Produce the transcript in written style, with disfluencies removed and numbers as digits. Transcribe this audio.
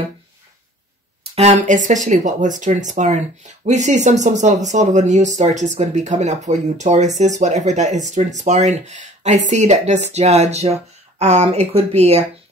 Especially what was transpiring. We see some sort of a new start is going to be coming up for you, Tauruses, whatever that is transpiring. I see that this judge, it could be